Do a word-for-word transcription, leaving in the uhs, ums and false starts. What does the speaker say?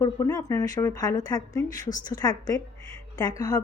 করবো না। আপনারা সবাই ভালো থাকবেন, সুস্থ থাকবেন। দেখা হবে।